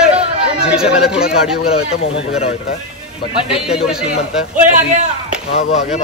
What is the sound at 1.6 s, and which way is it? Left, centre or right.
Speech, centre.